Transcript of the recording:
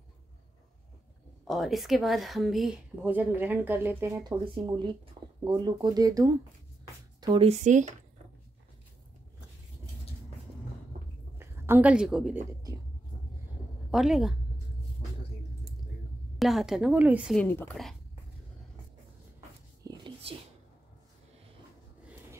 और इसके बाद हम भी भोजन ग्रहण कर लेते हैं। थोड़ी सी मूली गोलू को दे दूँ, थोड़ी सी अंकल जी को भी दे देती हूँ। और लेगा? हाथ है ना गोलू, इसलिए नहीं पकड़ा है। ये लीजिए।